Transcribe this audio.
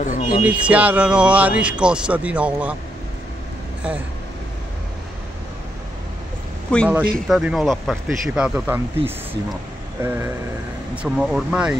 Iniziarono la riscossa di Nola. Quindi... Ma la città di Nola ha partecipato tantissimo, insomma ormai.